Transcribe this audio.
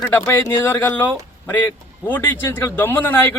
75 నియోజకవర్గాల్లో మరి పోటీ చేయించగల దమ్మున్న నాయకుడు.